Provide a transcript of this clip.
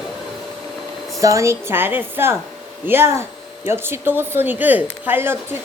소닉 잘했어. 이야, 역시 또보소닉은 파일럿.